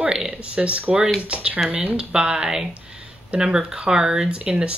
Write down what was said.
Is. So score is determined by the number of cards in the